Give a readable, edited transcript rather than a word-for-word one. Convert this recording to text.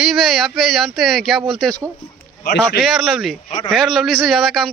में यहाँ पे जानते हैं क्या बोलते हैं इसको, हाँ, fair lovely, fair lovely से ज़्यादा काम।